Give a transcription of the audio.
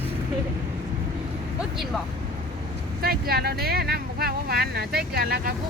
บ่กินบ่ ใส่เกลือแล้วเด้น้ำมะพร้าวหวานน่ะใส่เกลือแล้วก็คลุก